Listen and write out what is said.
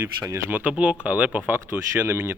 Ліпша, ніж мотоблок, але по факту ще не міні.